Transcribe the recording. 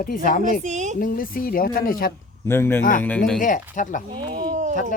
ที่สามเลขหนึ่งหรือสี่เดี๋ยวท่านได้ชัด 1 1 1 1 1 แท้ชัดล่ะชัดแล้ว.